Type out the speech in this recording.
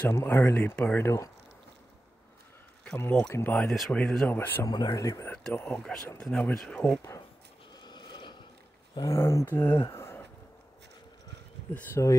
Some early bird'll come walking by this way. There's always someone early with a dog or something, I would hope. And this